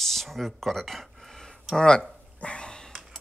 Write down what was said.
We've got it. All right.